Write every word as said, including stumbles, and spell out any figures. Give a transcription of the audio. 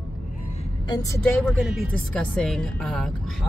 And today we're gonna be discussing uh,